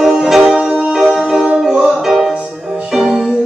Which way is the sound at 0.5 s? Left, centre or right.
Right.